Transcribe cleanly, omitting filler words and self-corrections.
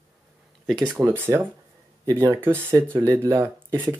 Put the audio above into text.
Et qu'est-ce qu'on observe? Eh bien que cette LED-là, effectivement,